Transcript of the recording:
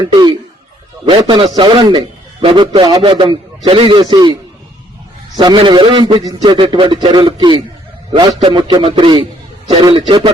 వేతన సవరణని ప్రభుత్వం ఆమోదం తెలియజేసి సమ్మెను విరమింపించేటటువంటి చర్యలకి రాష్ట్ర ముఖ్యమంత్రి చర్యలు చేపట్టాలి.